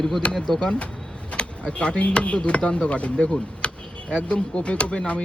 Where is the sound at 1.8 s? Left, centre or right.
Left.